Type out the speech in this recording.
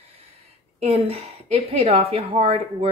And it paid off. Your hard work.